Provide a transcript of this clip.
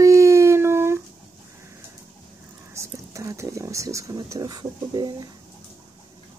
Aspettate, vediamo se riesco a mettere a fuoco bene.